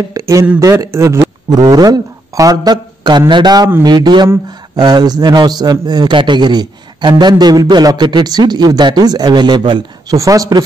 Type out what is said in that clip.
In their rural or the Kannada medium category, and then they will be allocated seats if that is available. So first